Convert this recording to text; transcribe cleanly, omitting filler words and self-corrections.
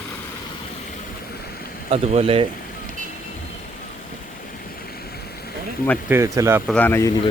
അതുപോലെ മറ്റ് ചില പ്രധാന.